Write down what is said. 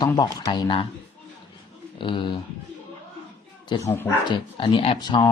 ต้องบอกใครนะ เออ 7667อันนี้แอบชอบ